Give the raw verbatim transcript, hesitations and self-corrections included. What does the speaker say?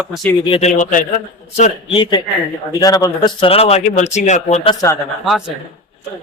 ಕೃಷಿ ವಿದ್ಯಾಲಯದಲ್ಲಿ ಓದ್ತಾ ಇದ್ರೆ ಸರ್, ಈ ತೆ- ವಿಧಾನ ಬಂದ್ಬಿಟ್ಟು ಸರಳವಾಗಿ ಮಲ್ಚಿಂಗ್ ಹಾಕುವಂತ ಸಾಧನ. ಹಾ ಸರ್.